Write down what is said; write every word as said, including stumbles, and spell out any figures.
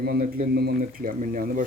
വന്നിട്ടില്ല, ഇന്നും വന്നിട്ടില്ല. മിനിഞ്ഞാന്ന്.